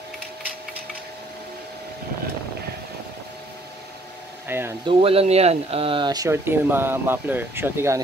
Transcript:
Ayan, dual ano yan, shorty muffler, shorty.